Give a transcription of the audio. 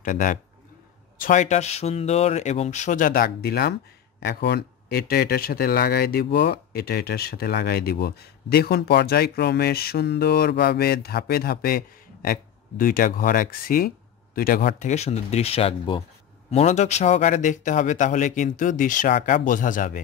একটা দাগ, 6টা সুন্দর এবং সোজা দাগ দিলাম। এখন এটা এটার সাথে লাগাই দিব, এটা এটার সাথে লাগাই দিব। দেখুন পর্যায়ক্রমে সুন্দরভাবে ধাপে ধাপে এক দুইটা ঘর আঁকছি, দুইটা ঘর থেকে সুন্দর দৃশ্য আঁকবো। মনোযোগ সহকারে দেখতে হবে, তাহলে কিন্তু দৃশ্য আঁকা বোঝা যাবে।